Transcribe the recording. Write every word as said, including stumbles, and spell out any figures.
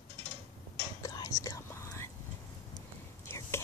You guys, come on. Your